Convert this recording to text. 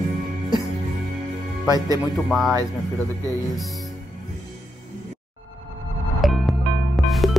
Vai ter muito mais, minha filha, do que isso.